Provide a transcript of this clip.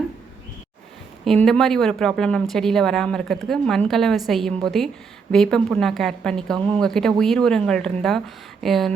இந்த மாதிரி ஒரு ப்ராப்ளம் நம்ம செடியில் வராமல் இருக்கிறதுக்கு மண் கலவை செய்யும் போதே வேப்பம் புண்ணாக்கு ஆட் பண்ணிக்கோங்க. உங்கள்கிட்ட உயிர் உரங்கள் இருந்தால்.